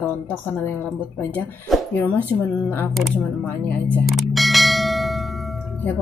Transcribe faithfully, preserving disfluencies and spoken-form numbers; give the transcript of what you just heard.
Rontok karena yang rambut panjang. Di rumah cuman aku, cuman emaknya aja. Ya.